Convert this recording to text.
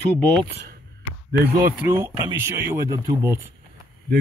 Two bolts. They go through. Let me show you what the two bolts. They